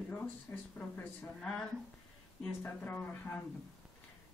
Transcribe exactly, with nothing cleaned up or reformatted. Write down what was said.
Dios, es profesional y está trabajando.